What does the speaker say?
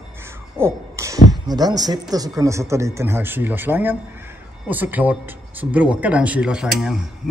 Och när den sitter så kan jag sätta dit den här kylarslangen. Och såklart så bråkar den kylarslangen.